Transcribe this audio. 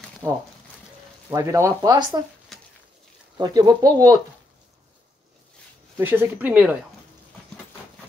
Ó, vai virar uma pasta. Então aqui eu vou pôr o outro. Mexer esse aqui primeiro, aí, ó.